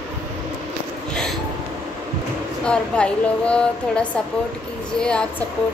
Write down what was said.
और भाई लोगों थोड़ा सपोर्ट कीजिए, आप सपोर्ट।